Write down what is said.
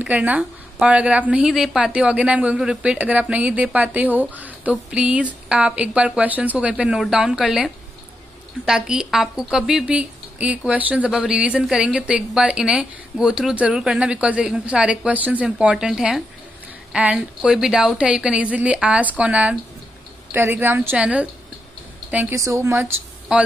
करना। और अगर आप नहीं दे पाते हो, again I am going to repeat, अगर आप नहीं दे पाते हो तो प्लीज़ आप एक बार क्वेश्चंस को कहीं पे नोट डाउन कर लें, ताकि आपको कभी भी ये क्वेश्चन जब आप रिवीजन करेंगे तो एक बार इन्हें गो थ्रू जरूर करना, because सारे क्वेश्चंस इंपॉर्टेंट हैं। एंड कोई भी डाउट है you can easily ask on our Telegram channel. Thank you so much. All.